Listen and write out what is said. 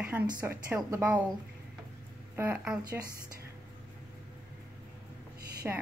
Hand to sort of tilt the bowl, but I'll just show.